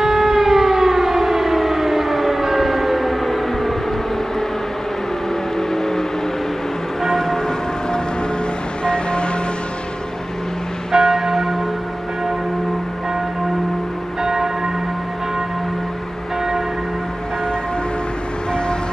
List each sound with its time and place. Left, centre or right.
0.0 s civil defense siren: centre
5.7 s vehicle: centre
7.0 s church bell: centre
8.8 s vehicle: left
10.9 s church bell: centre
14.2 s church bell: centre